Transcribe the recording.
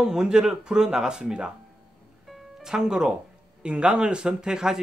문제를 풀어나갔습니다. 참고로 인강을 선택하지